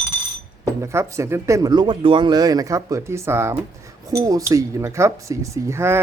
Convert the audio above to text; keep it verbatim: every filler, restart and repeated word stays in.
นี่นะครับ เสียงเต้นๆเหมือนลูกวัดดวงเลยนะครับ เปิดที่ สาม คู่ สี่ นะครับ สี่ สี่ ห้า